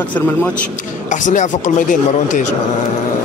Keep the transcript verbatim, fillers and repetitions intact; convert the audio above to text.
أكثر من الماتش. أحسن لاعب فوق الميدان مروان تاج.